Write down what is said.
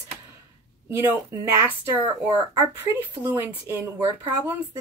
you know, master or are pretty fluent in word problems.